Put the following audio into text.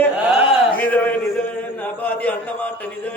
నిజమే నిజమే, నా భార్య అన్నమాట నిజమే.